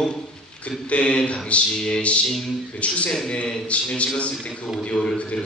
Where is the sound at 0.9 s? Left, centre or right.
Left.